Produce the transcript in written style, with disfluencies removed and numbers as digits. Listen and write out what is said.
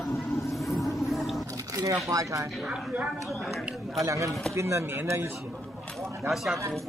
这个要刮开，把两个冰的粘在一起，然后下锅。